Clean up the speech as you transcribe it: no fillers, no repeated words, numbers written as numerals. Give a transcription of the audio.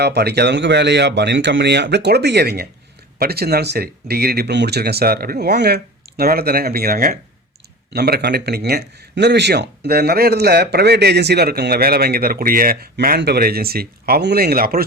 படிக்காதவங்களுக்கு வேலையா, பனியன் கம்பெனியா, அப்படியே குழப்பிக்காதீங்க. படிச்சிருந்தாலும் சரி, டிகிரி டிப்ளமோ முடிச்சிருக்கேன் சார் அப்படின்னு வாங்க, நான் வேலை தரேன் அப்படிங்கிறாங்க. நம்பரை கான்டாக்ட் பண்ணிக்கங்க. இன்னொரு விஷயம், இந்த நிறைய இடத்துல ப்ரைவேட் ஏஜென்சிலாம் இருக்குங்களா, வேலை வாங்கி தரக்கூடிய man power agency, அவங்களும் எங்களை அப்ரோச்.